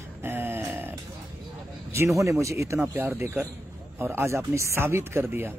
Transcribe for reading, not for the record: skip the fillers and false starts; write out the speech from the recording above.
जिन्होंने मुझे इतना प्यार देकर और आज आपने साबित कर दिया।